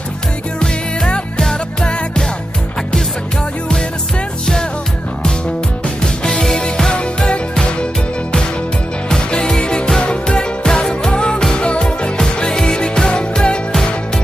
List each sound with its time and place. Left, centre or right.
0.6 s music: centre
6.2 s music: centre
9.1 s music: centre